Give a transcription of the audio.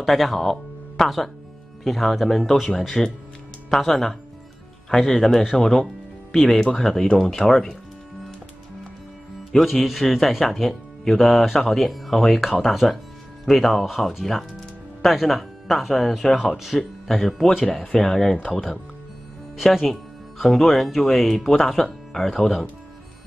大家好，大蒜平常咱们都喜欢吃，大蒜呢还是咱们生活中必备不可少的一种调味品，尤其是在夏天，有的烧烤店还会烤大蒜，味道好极了。但是呢，大蒜虽然好吃，但是剥起来非常让人头疼。相信很多人就为剥大蒜而头疼。